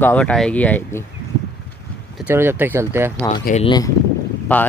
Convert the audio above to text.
रुकावट आएगी आएगी। तो चलो जब तक चलते हैं वहाँ खेलने।